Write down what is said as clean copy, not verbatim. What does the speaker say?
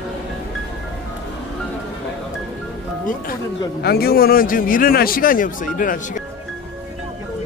안경호는 지금 일어날 시간이 없어. 일어날 시간.